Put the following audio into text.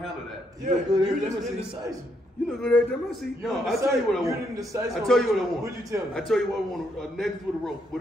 Handle that. You look good every time I see you. You look good every time I see you. No, I tell you what I want. Indecisive. I tell you what I want. What'd you tell me? I tell you what I want. A necklace with a rope. With